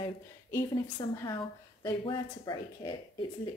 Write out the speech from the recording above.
Even if somehow they were to break it, it's